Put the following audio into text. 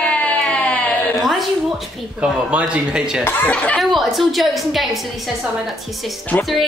Why do you watch people? Come on, my GHS. You know what? It's all jokes and games, so he says something like that to your sister. 3,